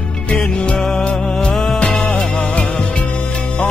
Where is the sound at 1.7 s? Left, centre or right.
Left.